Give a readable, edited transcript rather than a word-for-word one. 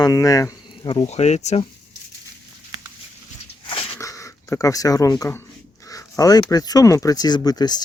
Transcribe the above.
Не рухається. Така вся гронка. Але і при цьому, при цій збитості,